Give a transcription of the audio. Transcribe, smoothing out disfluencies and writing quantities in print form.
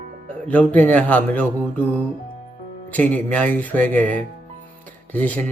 လုပ်တဲ့ဟာမလုပ်ဘူး။သူအချိန်ကြီးအများကြီးဆွဲခဲ့တယ်။ Decision.